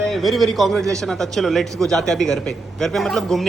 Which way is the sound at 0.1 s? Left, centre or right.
Centre.